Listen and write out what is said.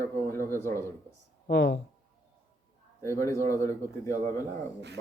এরকম লোকে জড়াজড়ি করছে। ও। এই বাড়ি জড়াজড়ি করতে দেওয়া যাবে না।